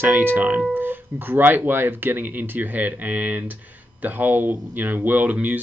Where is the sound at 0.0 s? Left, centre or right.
Right.